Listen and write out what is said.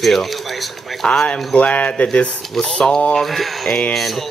I am glad that this was solved, and